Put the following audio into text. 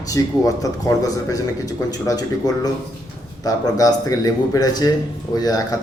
চিকু অর্থাৎ খরগোশের পেছনে কিছুক্ষণ ছোটাছুটি করলো, তারপর গাছ থেকে লেবু পেড়েছে, ওই যে এক হাতে।